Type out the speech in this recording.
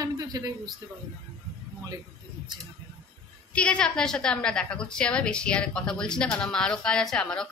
আমি তো সেটাই বুঝতে পারলাম না, মলে করতে দিচ্ছে না কেন। ঠিক আছে, আপনার সাথে আমরা দেখা করছি আবার, বেশি আর কথা বলছি না, কারণ মারও কাজ আছে, আমারও।